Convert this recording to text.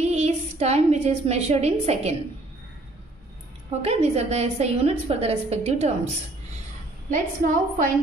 T is time which is measured in second. Okay, these are the SI units for the respective terms. Let's now find